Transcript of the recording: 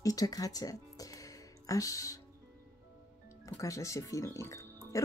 I czekacie, aż pokaże się filmik.